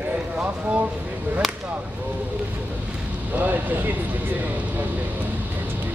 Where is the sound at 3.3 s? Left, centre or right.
Right.